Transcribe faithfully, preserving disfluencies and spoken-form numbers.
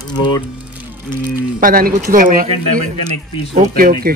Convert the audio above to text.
वो पता नहीं कुछ तो होगा। डायमंड का neck piece. Okay okay.